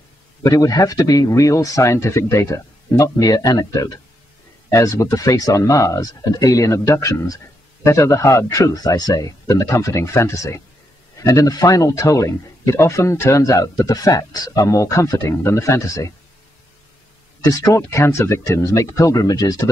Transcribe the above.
But it would have to be real scientific data, not mere anecdote. As with the face on Mars and alien abductions, better the hard truth, I say, than the comforting fantasy. And in the final tolling, it often turns out that the facts are more comforting than the fantasy. Distraught cancer victims make pilgrimages to the